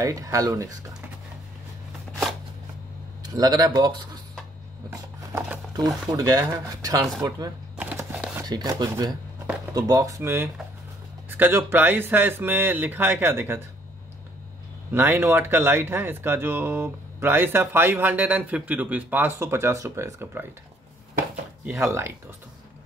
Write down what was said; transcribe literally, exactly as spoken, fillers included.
Light Halonix का। लग रहा है बॉक्स टूट फूट गया है ट्रांसपोर्ट में, ठीक है कुछ भी है। तो बॉक्स में इसका जो प्राइस है इसमें लिखा है क्या देखा था, नाइन वाट का लाइट है। इसका जो प्राइस है five hundred and fifty rupees, पाँच सौ पचास रुपये इसका प्राइस है। यह है लाइट दोस्तों।